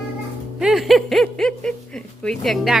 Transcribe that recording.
คุยเสียงดัง